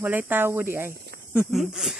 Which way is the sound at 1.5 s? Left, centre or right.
Centre.